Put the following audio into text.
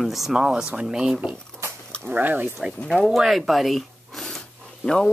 The smallest one, maybe. Riley's like, no way, buddy. No.